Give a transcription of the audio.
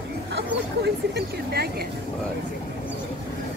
How more coincidental can that get? But.